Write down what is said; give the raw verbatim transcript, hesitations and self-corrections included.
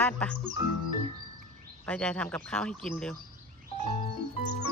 านปะ ไปยายทำกับข้าวให้กินเร็ว